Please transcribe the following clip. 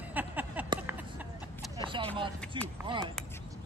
I shot him out for two. All right.